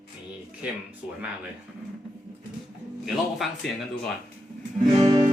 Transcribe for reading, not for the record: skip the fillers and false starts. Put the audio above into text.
นี่เข้มสวยมากเลย เดี๋ยวเรามาฟังเสียงกันดูก่อน